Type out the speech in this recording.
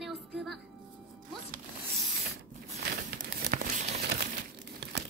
を救う番。もし。